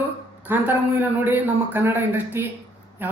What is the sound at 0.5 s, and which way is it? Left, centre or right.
Speech, centre.